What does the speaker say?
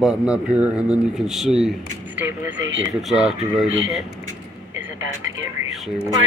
Button up here, and then you can see Stabilization. If it's activated. Shit is about to get real. See, we're